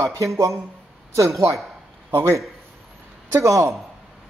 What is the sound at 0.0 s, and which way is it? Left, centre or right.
A man's voice, right.